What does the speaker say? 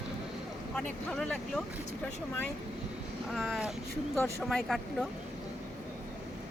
অনেক ভালো লাগলো, কিছুটা সময় সুন্দর সময় কাটলো।